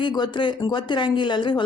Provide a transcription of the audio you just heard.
ಗೊತ್ತಿರಂಗಿಲ್ಲಲ್ರಿ.